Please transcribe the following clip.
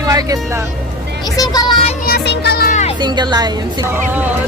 Market lang. Single line ya, single line. Single line. Oo.